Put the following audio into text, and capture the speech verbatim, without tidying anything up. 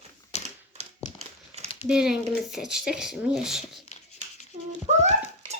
Bir rengimizi seçtik. Şimdi yeşil.